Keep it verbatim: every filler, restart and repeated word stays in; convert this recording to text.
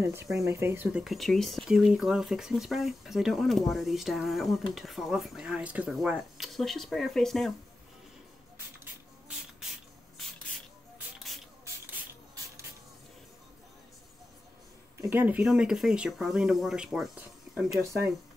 And spray my face with a Catrice Dewy Glow Fixing Spray because I don't want to water these down. I don't want them to fall off my eyes because they're wet. So let's just spray our face now. Again, if you don't make a face, you're probably into water sports. I'm just saying.